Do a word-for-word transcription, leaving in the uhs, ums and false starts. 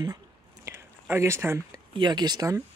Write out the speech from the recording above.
Aquí están y aquí están.